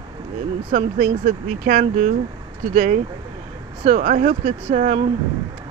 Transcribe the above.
Some things that we can do today. So I hope that.